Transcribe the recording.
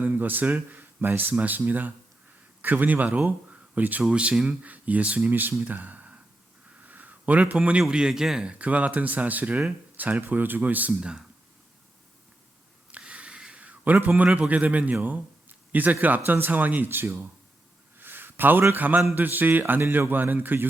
것을 말씀하십니다. 그분이 바로 우리 좋으신 예수님이십니다. 오늘 본문이 우리에게 그와 같은 사실을 잘 보여주고 있습니다. 오늘 본문을 보게 되면요, 이제 그 앞전 상황이 있지요. 바울을 가만두지 않으려고 하는 그